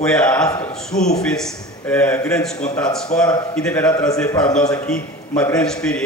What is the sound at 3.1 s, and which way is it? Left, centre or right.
Speech, left.